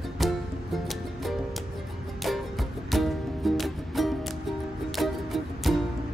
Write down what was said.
(no speech)